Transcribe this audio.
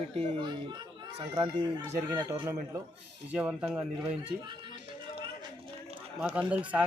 ఇటు సంక్రాంతి జరిగిన టోర్నమెంట్లో విజయవంతంగా నిర్వహించి మాకందరికి.